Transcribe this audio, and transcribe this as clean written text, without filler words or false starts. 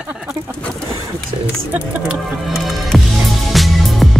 Cheers.